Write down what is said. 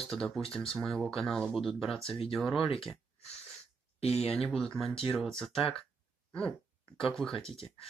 Допустим, с моего канала будут браться видеоролики, и они будут монтироваться так, ну, как вы хотите.